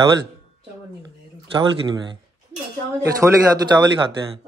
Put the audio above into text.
चावल? चावल नहीं बनाए, रोटी। चावल क्यों नहीं बनाए? चावल ये छोले के साथ तो चावल ही खाते हैं।